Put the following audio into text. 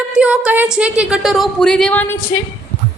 વ્યક્તિઓ કહે છે કે ગટરો પૂરી દેવાની છે.